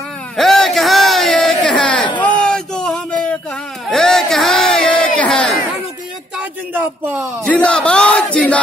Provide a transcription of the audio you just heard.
एक है, एक है। दो हम एक हैं। एक है, एक है। किसानों की एकता जिंदाबाद। जिंदाबाद, जिंदाबाद।